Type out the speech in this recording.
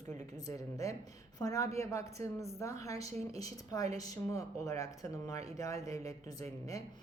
Özgürlük üzerinde. Farabi'ye baktığımızda her şeyin eşit paylaşımı olarak tanımlar ideal devlet düzenini.